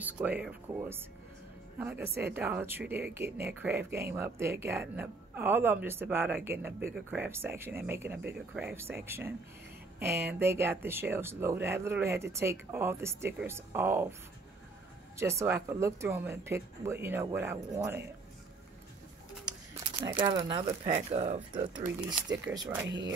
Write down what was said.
Square, of course. Like I said, Dollar Tree, they're getting their craft game up. They're getting up, all of them just about are getting a bigger craft section and making a bigger craft section. And they got the shelves loaded. I literally had to take all the stickers off just so I could look through them and pick what, you know, what I wanted. And I got another pack of the 3D stickers right here.